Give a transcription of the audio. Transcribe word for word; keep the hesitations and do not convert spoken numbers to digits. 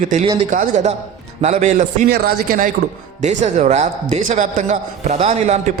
తెలియంది కాదు కదా. నలభై ఏళ్ళ సీనియర్ రాజకీయ నాయకుడు, దేశ దేశవ్యాప్తంగా ప్రధాని లాంటి.